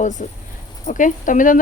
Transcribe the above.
Okay, 900.